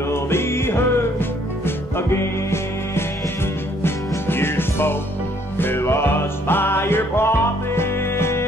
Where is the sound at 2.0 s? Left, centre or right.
Left.